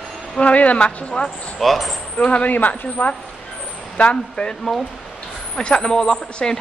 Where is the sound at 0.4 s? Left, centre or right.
Left.